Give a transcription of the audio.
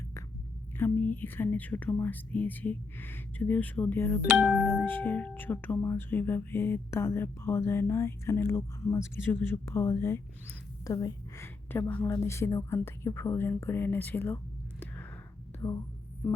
আমি এখানে ছোট মাছ নিয়েছি, যদিও সৌদি আরবে বাংলাদেশের ছোট মাছ ওইভাবে তাজা পাওয়া যায় না, এখানে লোকাল মাছ কিছু কিছু পাওয়া যায়। তবে এটা বাংলাদেশি দোকান থেকে ফ্রোজেন করে এনেছিল। তো।